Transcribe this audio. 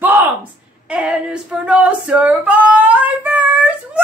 Bombs! N is for no survivors!